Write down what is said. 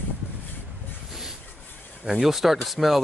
And you'll start to smell